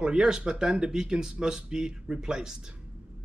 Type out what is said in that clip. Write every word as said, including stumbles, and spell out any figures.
Of years, but then the beacons must be replaced.